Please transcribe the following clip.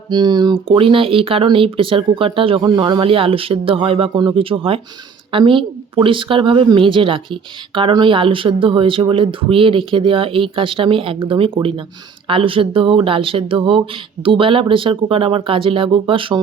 করি না এই কারণেই, প্রেসার কুকারটা যখন নর্মালি আলু সেদ্ধ হয় বা কোনো কিছু হয়, আমি পরিষ্কারভাবে মেজে রাখি। কারণ ওই আলু সেদ্ধ হয়েছে বলে ধুয়ে রেখে দেওয়া এই কাজটা আমি একদমই করি না। আলু সেদ্ধ হোক, ডাল সেদ্ধ হোক, দুবেলা প্রেসার কুকার আমার কাজে লাগুক বা।